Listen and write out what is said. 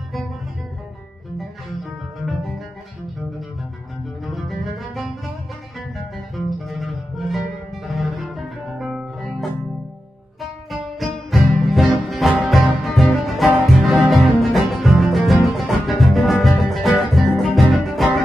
(no speech)